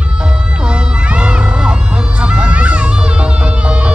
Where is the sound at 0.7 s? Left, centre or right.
Right.